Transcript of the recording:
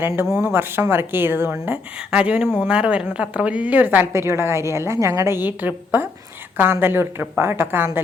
2-3 വർഷം വർക്ക് ചെയ്തതുകൊണ്ട് അജുവിന് മൂന്നാർ വരുന്നത് അത്ര വലിയൊരു താല്പര്യമുള്ള കാര്യമല്ല. ഞങ്ങളുടെ ഈ ട്രിപ്പ് കാന്തല്ലൂർ ട്രിപ്പാണ് കേട്ടോ.